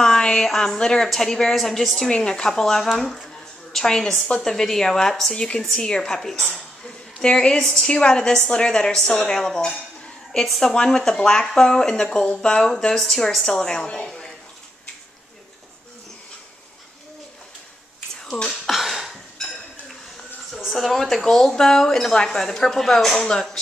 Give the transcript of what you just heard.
My litter of teddy bears. I'm just doing a couple of them, trying to split the video up so you can see your puppies. There is two out of this litter that are still available. It's the one with the black bow and the gold bow. Those two are still available. So the one with the gold bow and the black bow. The purple bow, oh look,